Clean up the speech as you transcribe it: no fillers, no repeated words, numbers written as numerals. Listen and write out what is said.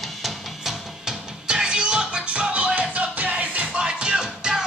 Days you look for trouble and some days it finds you. There